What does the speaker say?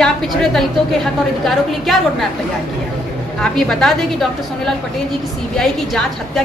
आप पिछड़े दलितों के हक और अधिकारों के लिए क्या रोड मैप तैयार किया है? आप ये बता दें कि डॉक्टर सोनेलाल पटेल जी की सीबीआई की जांच हत्या